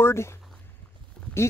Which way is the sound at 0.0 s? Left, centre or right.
Left.